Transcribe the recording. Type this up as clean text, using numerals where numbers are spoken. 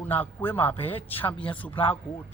နာကွင်းမှာပဲချန်ပီယံဆုဖလားကို